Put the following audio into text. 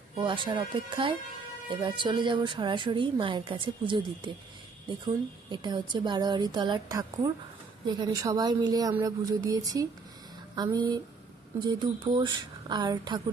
ও আসার অপেক্ষায় এবার চলে যাব সরাসরি মায়ের কাছে পুজো দিতে। দেখুন, এটা হচ্ছে বারোয়ারি তলার ঠাকুর, যেখানে সবাই মিলে আমরা পুজো দিয়েছি। আমি যেহেতু উপোস আর ঠাকুর।